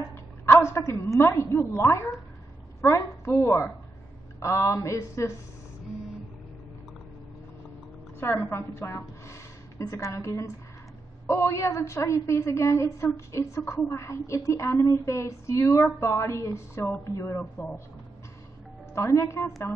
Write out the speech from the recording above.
I was expecting money, you liar. Friend 4. Is this... Sorry, my phone keeps going off. Instagram notifications. Oh, you have a chubby face again. It's so kawaii. It's the anime face. Your body is so beautiful. Don't think I can't.